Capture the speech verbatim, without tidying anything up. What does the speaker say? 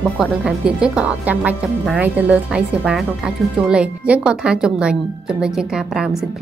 របស់គាត់នឹងថែមទៀតអញ្ចឹងគាត់អត់ចាំបាច់ចំណាយទៅលើថ្លៃសេវាក្នុងការជួសជុលទេអញ្ចឹងគាត់ថាចំណេញចំណេញជាងការប្រើម៉ាស៊ីន។